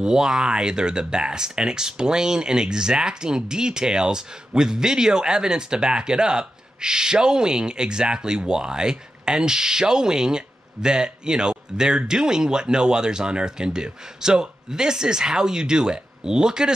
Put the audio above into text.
Why they're the best and explain in exacting details with video evidence to back it up, showing exactly why and showing that, you know, they're doing what no others on earth can do. So this is how you do it. Look at a